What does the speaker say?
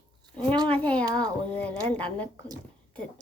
안녕하세요. 오늘은 남의 콘텐츠.